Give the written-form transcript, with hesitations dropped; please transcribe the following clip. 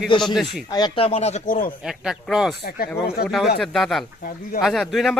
দেশি। আর একটা মানে আছে ক্রস। একটা ক্রস এবং ওটা হচ্ছে দাতাল। হ্যাঁ, দুই দাঁত। আচ্ছা, 2 নাম্বার।